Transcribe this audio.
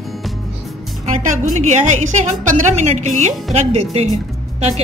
आटा गूंद गया है, इसे हम 15 मिनट के लिए रख देते हैं ताकि।